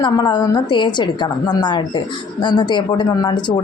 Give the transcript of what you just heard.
നമ്മളതൊന്ന് തേച്ചെടുക്കണം നന്നായിട്ട്. ഒന്ന് തേപ്പൊടി നന്നായിട്ട്.